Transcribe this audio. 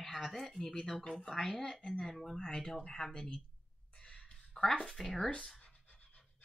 Have it, maybe they'll go buy it, and then when I don't have any craft fairs,